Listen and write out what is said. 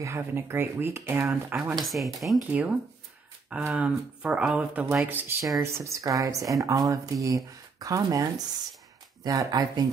You're having a great week, and I want to say thank you for all of the likes, shares, subscribes, and all of the comments that I've been